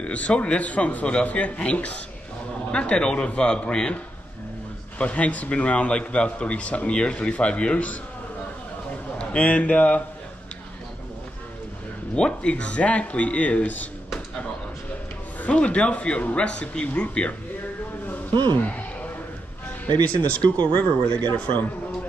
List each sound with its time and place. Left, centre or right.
0.0 s a man's voice: left
4.9 s a man's voice: left
9.2 s a man's voice: left
12.2 s a man's voice: centre
15.4 s a man's voice: left
18.7 s a sound: left
20.1 s a man's voice: left